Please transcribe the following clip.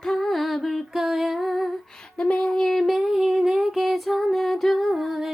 다 볼 거야. 나 매일매일 내게 전화도.